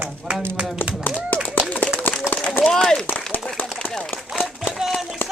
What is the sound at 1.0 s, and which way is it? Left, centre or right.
Speech, left.